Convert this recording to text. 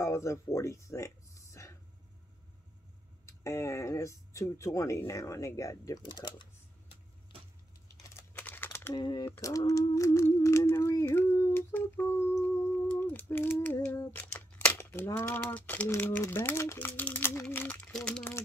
$40. And it's $2.20 now, and they got different colors. And it comes in a reusable zip lock little baggie for my